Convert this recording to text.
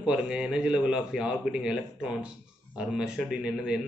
பாருங்கள், energy level of orbiting electrons are measured in என்னது?